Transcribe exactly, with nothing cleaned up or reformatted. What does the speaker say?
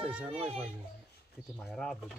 Așa nu mai face. Câte mai rabă.